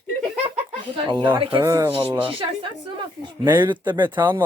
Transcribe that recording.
Bu kadar Allah'ım hareketsiz Allah. şişersen sığmazsın hiçbir. Mevlüt'te Metehan var.